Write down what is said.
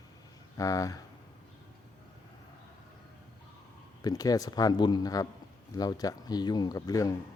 เป็นแค่สะพานบุญนะครับ เราจะไม่ยุ่งกับเรื่อง